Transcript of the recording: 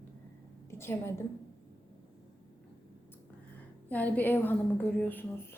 Dikemedim. Yani bir ev hanımı görüyorsunuz.